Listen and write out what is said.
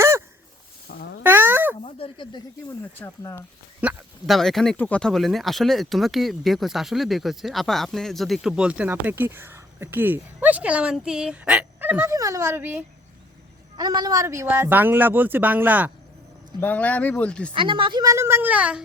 হ্যাঁ? আমাদেরকে দেখে কি মনে হচ্ছে আপনার? না দাদা, এখানে একটু কথা বলে নি। আসলে তোমরা কি বিয়ে করছো? আসলে বিয়ে করছে? আপা, আপনি যদি একটু বলতেন, আপনি কি কি وش كلام انتي؟ انا ما في معلوم عربي، انا معلوم عربي واجد. বাংলা বলছি, বাংলা। বাংলায় আমি বলতেছি। انا ما في معلوم بنغلا.